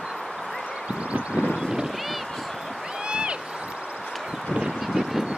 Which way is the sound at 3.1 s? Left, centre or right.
Right.